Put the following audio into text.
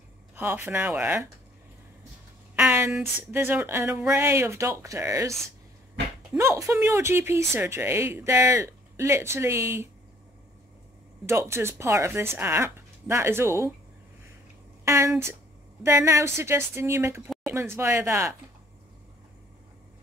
half an hour. And there's an array of doctors, not from your GP surgery, they're literally doctors part of this app, that is all. And they're now suggesting you make appointments via that.